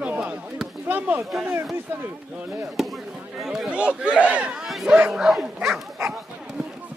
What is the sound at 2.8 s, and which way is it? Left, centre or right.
Speech, centre.